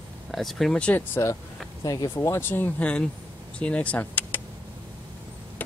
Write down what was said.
That's pretty much it. So thank you for watching, and see you next time.